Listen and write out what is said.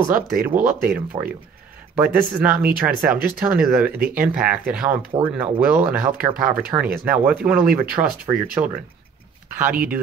Updated, we'll update them for you. But this is not me trying to say, I'm just telling you the impact and how important a will and a healthcare power of attorney is. Now, what if you want to leave a trust for your children? How do you do